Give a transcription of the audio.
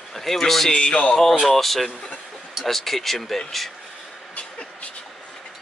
And here we see Paul Lawson as kitchen bitch.